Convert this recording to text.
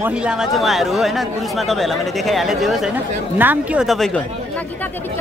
महिलामा चाहिँ उहाँहरू हो होइन, पुरुषमा तपाईँहरूलाई मैले देखाइहालेँ जे होस् होइन। नाम के हो तपाईँको?